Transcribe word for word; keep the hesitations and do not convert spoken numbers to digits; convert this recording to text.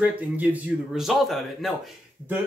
And gives you the result out of it. No, the